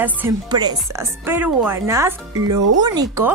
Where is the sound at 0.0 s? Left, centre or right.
Centre.